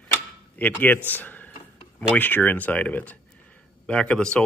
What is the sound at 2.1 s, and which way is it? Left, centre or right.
Speech, left.